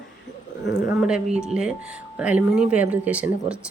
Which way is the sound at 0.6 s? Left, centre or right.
Left.